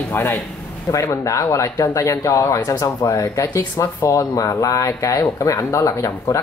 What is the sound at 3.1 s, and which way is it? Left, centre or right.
Speech, left.